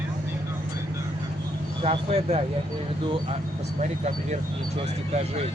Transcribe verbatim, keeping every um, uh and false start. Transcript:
Кафе, да, я имею в виду, а, посмотри, как верхняя часть этажей.